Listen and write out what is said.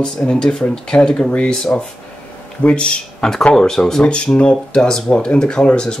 And in different categories of which and colors also. Which knob does what, and the colors as